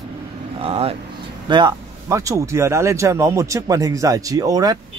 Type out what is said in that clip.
Đấy. Đây ạ, bác chủ thì đã lên cho em nó một chiếc màn hình giải trí OLED.